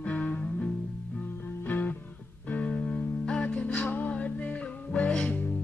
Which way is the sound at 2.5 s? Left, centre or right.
Left.